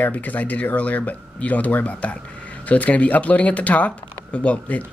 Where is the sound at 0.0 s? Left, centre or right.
Left.